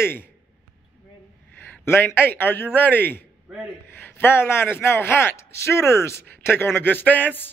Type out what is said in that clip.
Ready. Lane 8, are you ready? Ready. Fire line is now hot. Shooters, take on a good stance.